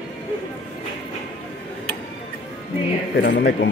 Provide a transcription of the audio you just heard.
Pero no me